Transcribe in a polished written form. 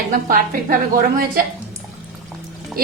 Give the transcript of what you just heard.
একদম পারফেক্টভাবে গরম হয়েছে।